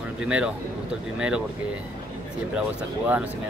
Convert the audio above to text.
Con el primero, me gustó el primero porque siempre hago esta jugada, no se me